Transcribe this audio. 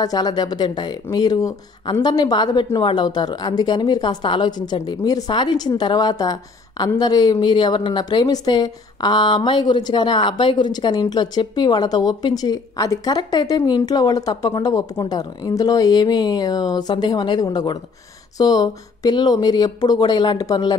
చాలా దెబ్బతింటాయి. మీరు అందరినీ బాధ పెట్టిన వాళ్ళు అవుతారు. అందుకని మీరు కాస్త ఆలోచించండి. మీరు సాధించిన తర్వాత మీరు ఎవరినన్నా ప్రేమిస్తే ఆ అమ్మాయి గురించి కానీ ఆ అబ్బాయి గురించి కానీ ఇంట్లో చెప్పి వాళ్ళతో ఒప్పించి అది కరెక్ట్ అయితే మీ ఇంట్లో వాళ్ళు తప్పకుండా ఒప్పుకుంటారు. ఇందులో ఏమీ సందేహం అనేది ఉండకూడదు. సో పిల్లలు మీరు ఎప్పుడు కూడా ఇలాంటి పనులు.